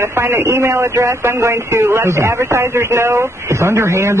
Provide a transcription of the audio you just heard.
To find an email address. I'm going to let the advertisers know. It's underhanded.